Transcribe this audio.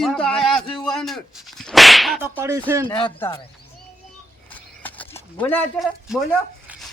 તો આયા છે હોય ને આ તો પડી છે ને. તારે બોલ્યા છે, બોલ્યો.